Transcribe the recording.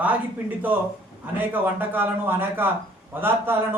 రాగి పిండితో అనేక వంటకాలను, అనేక పదార్థాలను.